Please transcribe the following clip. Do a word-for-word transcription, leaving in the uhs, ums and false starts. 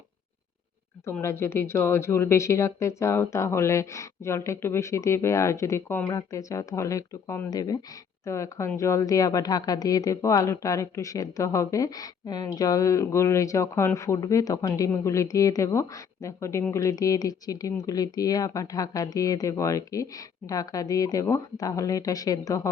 তোমরা যদি ঝোল বেশি রাখতে চাও তাহলে জলটা একটু বেশি দেবে, আর যদি কম রাখতে চাও তাহলে একটু কম দেবে। তো এখন জল দিয়ে আবার ঢাকা দিয়ে দেবো, আলুটা আর একটু সেদ্ধ হবে। জলগুলি যখন ফুটবে তখন ডিমগুলি দিয়ে দেব। দেখো ডিমগুলি দিয়ে দিচ্ছি, ডিমগুলি দিয়ে আবার ঢাকা দিয়ে দেবো আর কি, ঢাকা দিয়ে দেব, তাহলে এটা সেদ্ধ হবে।